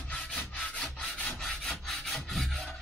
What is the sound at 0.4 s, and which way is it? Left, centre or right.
Wood, left.